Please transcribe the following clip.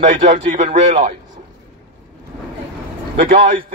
They don't even realise. The guys